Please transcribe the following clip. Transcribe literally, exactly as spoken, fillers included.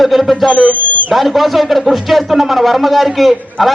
గెలిపించాలి. దానికోసం ఇక్కడ కృషి చేస్తున్న మన వర్మ గారికి అలా.